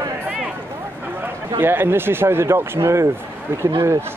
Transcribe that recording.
Yeah, and this is how the ducks move, the canoeists.